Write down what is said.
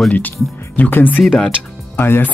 Quality, you can see that.